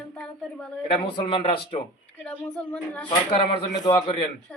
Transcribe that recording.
তাড়াতাড়ি ভালো হয়ে এটা মুসলমান রাষ্ট্র। এটা মুসলমান রাষ্ট্র। সরকার আমার জন্য দোয়া করেন।